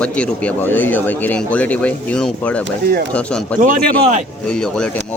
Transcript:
25 રૂપિયા ભાવ. જોઈ લો ભાઈ, કેરીની ક્વોલિટી ભાઈ, ઝીણું પડે ભાઈ. 625 રૂપિયા. જોઈ લો ક્વોલિટી.